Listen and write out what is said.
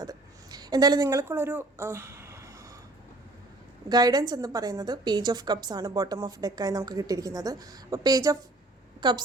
എന്തായാലും നിങ്ങൾക്കുള്ളൊരു ഗൈഡൻസ് എന്ന് പറയുന്നത് page of cups ആണ് ബോട്ടം ഓഫ് ഡെക്കായി നമുക്ക് കിട്ടിയിരിക്കുന്നത്. അപ്പോൾ page of cups.